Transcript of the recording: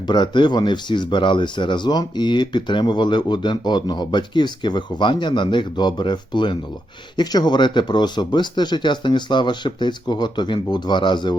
Брати, вони всі збиралися разом і підтримували один одного. Батьківське виховання на них добре вплинуло. Якщо говорити про особисте життя Станіслава Шептицького, то він був два рази.